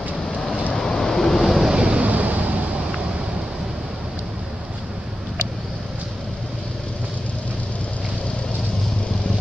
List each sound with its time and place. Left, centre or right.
0.7 s vehicle: centre
1.4 s vehicle: centre
1.7 s vehicle: right
2.0 s vehicle: right